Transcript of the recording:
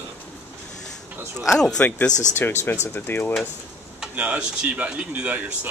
That's really I don't think this is too expensive to deal with. No, that's cheap. You can do that yourself.